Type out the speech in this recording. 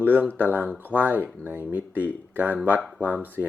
เรื่องตารางไขว้ในมิติการวัดความเสี่ยง